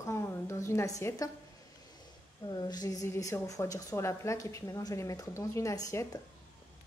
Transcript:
Dans une assiette. Je les ai laissés refroidir sur la plaque et puis maintenant je vais les mettre dans une assiette.